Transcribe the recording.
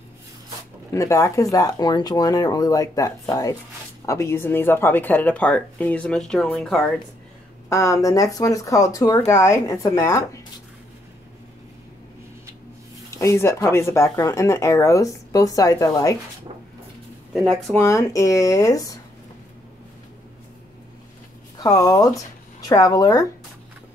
And the back is that orange one. I don't really like that side. I'll be using these. I'll probably cut it apart and use them as journaling cards. The next one is called Tour Guide. It's a map. I use that probably as a background. And then arrows. Both sides I like. The next one is called Traveler.